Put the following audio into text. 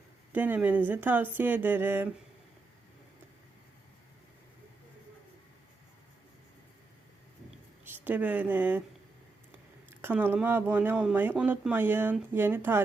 Denemenizi tavsiye ederim. İşte böyle. Kanalıma abone olmayı unutmayın. Yeni tarif.